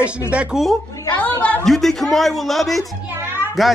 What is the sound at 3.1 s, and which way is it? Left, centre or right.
Children playing, right.